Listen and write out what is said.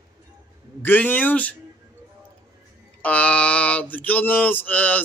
Good news. The good news is